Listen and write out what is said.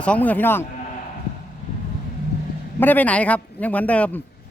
สองมือพี่น้อง ไม่ได้ไปไหนครับ ยังเหมือนเดิม